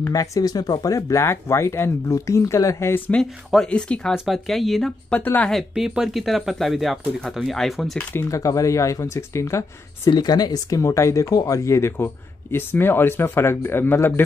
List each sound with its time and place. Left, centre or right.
0.1 s speech: left
1.2 s speech: left
3.1 s speech: centre
4.1 s speech: centre
5.2 s speech: left
5.5 s speech: centre
8.3 s speech: left
10.0 s a man's voice: left